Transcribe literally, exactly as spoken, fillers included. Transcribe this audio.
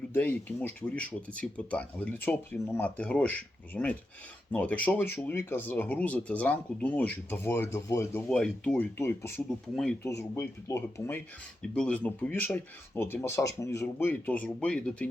Людей, які можуть вирішувати ці питання. Але для цього потрібно мати гроші, розумієте? Ну, от, якщо ви чоловіка загрузите зранку до ночі, давай, давай, давай, і то, і то, і посуду помий, і то зроби, і підлоги помий, і білизну повішай, от, і масаж мені зроби, і то зроби, і дитині.